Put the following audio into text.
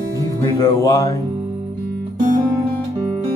Give me the wine.